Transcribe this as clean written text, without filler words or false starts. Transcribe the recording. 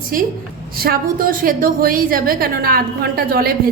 সাবু তো সেদ্ধ হয়েই যাবে, কেননা আধ ঘন্টা জলে।